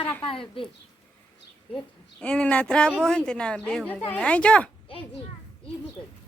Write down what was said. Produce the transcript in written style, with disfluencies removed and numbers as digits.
પાસે બે. એને ના ત્રાબો હોય ને તેના બેહવું ગમે. આઈ જો. એ જી, ઈ મૂકે.